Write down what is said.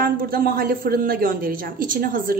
Ben burada mahalle fırınına göndereceğim. İçini hazırlayacağım.